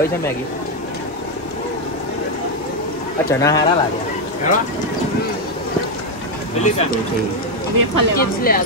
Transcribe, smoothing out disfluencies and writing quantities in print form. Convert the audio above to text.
છે મેગી. આ ચણા હારા લાગ્યા. વેફર લેવા.